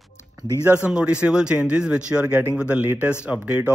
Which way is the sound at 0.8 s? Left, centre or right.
Centre.